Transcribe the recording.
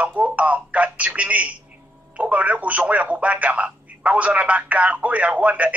Yango en catimini, oyo babandaki kozwa yango ya kobatama, bakozala na bacargo ya Rwanda.